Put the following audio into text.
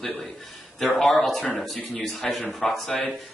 Completely. There are alternatives. You can use hydrogen peroxide.